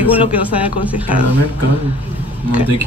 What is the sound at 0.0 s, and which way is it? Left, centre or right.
Speech, centre.